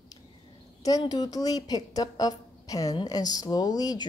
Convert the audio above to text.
Then Doodly picked up a pen and slowly drew.